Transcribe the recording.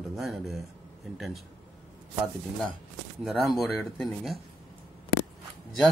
தான் என்னுடைய இன்டென்ஷன். பார்த்துட்டிங்களா? இந்த ரேம் போர்டை எடுத்து நீங்கள் ஜஸ்ட்